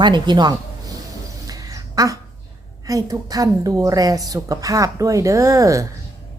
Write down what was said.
มานี่พี่น้อง อ่ะ ให้ทุกท่านดูแลสุขภาพด้วยเด้อ